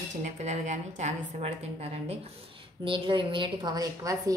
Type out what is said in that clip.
చిన్నపిల్లలు కానీ చాలా ఇష్టపడి తింటారండి. దీంట్లో ఇమ్యూనిటీ పవర్ ఎక్కువ.